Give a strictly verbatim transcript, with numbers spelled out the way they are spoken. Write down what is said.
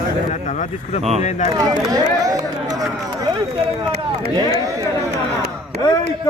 తర్వాత తీసుకుందాం.